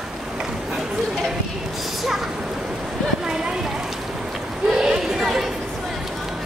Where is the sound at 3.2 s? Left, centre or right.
Centre.